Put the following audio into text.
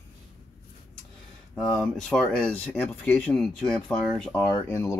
As far as amplification, the two amplifiers are in the little